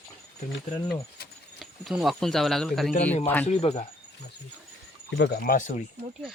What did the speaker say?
तर मित्रांनो, इथून वाकून जावं लागेल कारण की तर मित्रांनो, ही मासोळी बघा, मासोळी ही बघा, मासोळी. मोठी आहे.